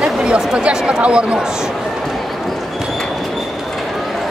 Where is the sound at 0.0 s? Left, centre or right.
Centre.